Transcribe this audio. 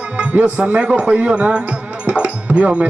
यो समय को पहियो ना, यो हमेशा।